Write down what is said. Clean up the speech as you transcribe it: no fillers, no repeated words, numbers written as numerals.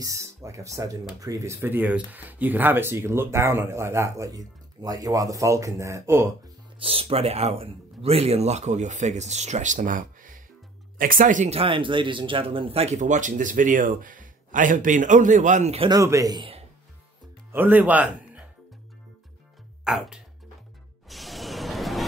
Like I've said in my previous videos, you could have it so you can look down on it like that, like you are the Falcon there, or spread it out and really unlock all your figures and stretch them out. Exciting times, ladies and gentlemen. Thank you for watching this video. I have been Only One Kenobi. Only one. Out.